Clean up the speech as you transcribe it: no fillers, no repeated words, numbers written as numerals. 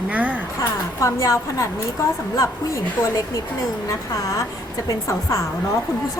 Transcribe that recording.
หน้า ค่ะ ความยาวขนาดนี้ก็สำหรับผู้หญิงตัวเล็กนิดนึงนะคะ จะเป็นสาวๆเนาะคุณผู้ช